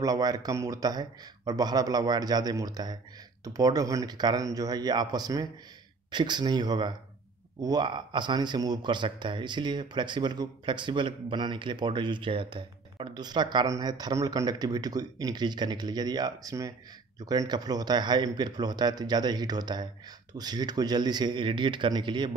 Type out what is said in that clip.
वाला वायर कम मुड़ता है और बाहर वाला वायर ज़्यादा मुड़ता है। तो पाउडर होने के कारण जो है ये आपस में फिक्स नहीं होगा, वो आसानी से मूव कर सकता है। इसीलिए फ्लेक्सिबल को फ्लेक्सिबल बनाने के लिए पाउडर यूज किया जाता है। और दूसरा कारण है थर्मल कंडक्टिविटी को इंक्रीज करने के लिए। यदि आप इसमें जो करंट का फ्लो होता है high ampere flow होता है तो ज़्यादा हीट होता है, तो उस हीट को जल्दी से रेडिएट करने के लिए।